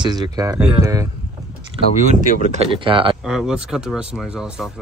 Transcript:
This is your cat right there. No, we wouldn't be able to cut your cat. All right, let's cut the rest of my exhaust off.